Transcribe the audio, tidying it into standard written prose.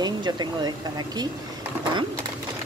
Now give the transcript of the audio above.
Yo tengo de estas aquí, ¿ah?